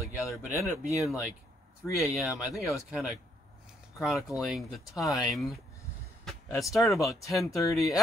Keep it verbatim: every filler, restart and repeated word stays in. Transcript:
Together, but it ended up being like three A M I think I was kind of chronicling the time. It started about ten thirty.